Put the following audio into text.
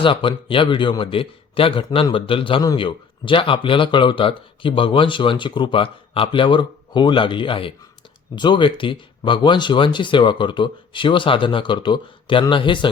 आज आपण या व्हिडिओमध्ये त्या घटनांबद्दल जाणून घेऊ ज्या आपल्याला कळवतात की भगवान शिवांची कृपा आपल्यावर होऊ लागली आहे. जो व्यक्ती भगवान शिवांची सेवा करतो, शिवसाधना करतो, त्यांना हे.